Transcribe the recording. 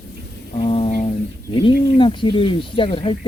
예림 낚시를 시작을 할